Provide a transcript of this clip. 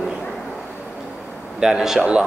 Dan insya-Allah.